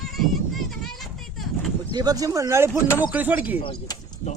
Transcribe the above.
ठिबक नळी फुडणं मोकळी सोड की.